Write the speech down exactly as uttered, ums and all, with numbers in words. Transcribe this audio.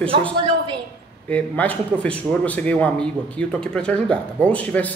Não estou lhe ouvindo. É, mais com o professor, você ganhou um amigo aqui, eu tô aqui para te ajudar, tá bom? Se tiver